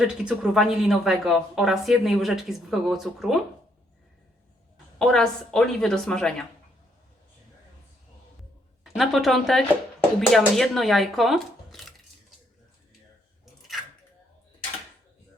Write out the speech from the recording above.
Łyżeczki cukru wanilinowego oraz jednej łyżeczki zwykłego cukru oraz oliwy do smażenia. Na początek ubijamy jedno jajko.